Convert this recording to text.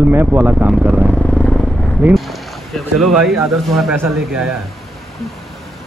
Map वाला काम कर रहे हैं। लेकिन चलो भाई, आदर्श तुम्हारा पैसा लेके आया है।